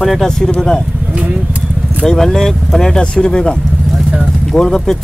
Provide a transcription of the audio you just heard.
Plate 80 रुपये का है। दही भल्ले प्लेट 80 रुपये का। अच्छा। गोलगप्पे।